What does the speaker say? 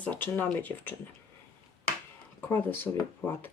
Zaczynamy, dziewczyny. Kładę sobie płatki.